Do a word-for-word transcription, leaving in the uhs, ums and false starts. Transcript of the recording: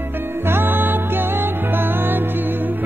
And I can't find you.